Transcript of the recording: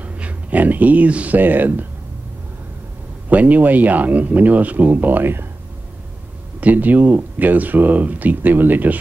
And he said, when you were young, when you were a schoolboy, did you go through a deeply religious